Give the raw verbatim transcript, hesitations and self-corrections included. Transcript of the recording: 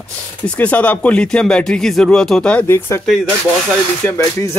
इसके साथ आपको लिथियम बैटरी की ज़रूरत होता है। देख सकते हैं इधर बहुत सारे लिथियम बैटरीज।